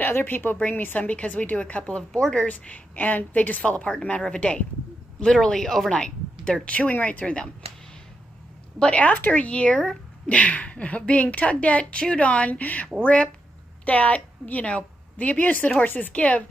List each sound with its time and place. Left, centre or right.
0.0 s a woman's voice: left
1.0 s a woman's voice: left
5.2 s a woman's voice: centre
8.7 s a woman's voice: left
13.0 s a woman's voice: left